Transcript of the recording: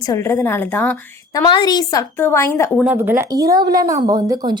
சொல்கிறதுனால தான் இந்த மாதிரி சத்து வாய்ந்த உணவுகளை இரவில் நாம் வந்து கொஞ்சம்.